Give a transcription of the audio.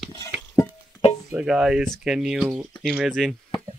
So guys, can you imagine?